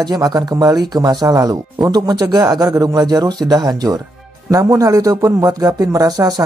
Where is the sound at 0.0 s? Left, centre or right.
Right.